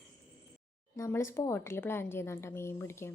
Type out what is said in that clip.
നമ്മൾ സ്പോട്ടിൽ പ്ലാൻ ചെയ്താണ്ടാ മീൻ പിടിക്കാൻ.